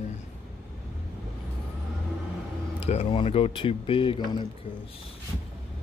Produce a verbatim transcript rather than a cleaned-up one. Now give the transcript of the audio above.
I don't want to go too big on it because.